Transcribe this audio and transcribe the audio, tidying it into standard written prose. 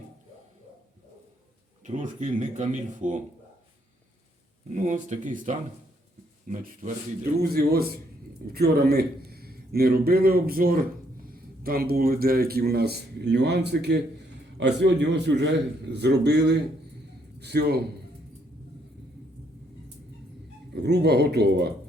Трошки не камільфо. Ну, ось такий стан на четвертий день. Друзі, ось вчора ми не робили обзор. Там були деякі у нас нюансики. А сьогодні ось вже зробили все. Груба готова.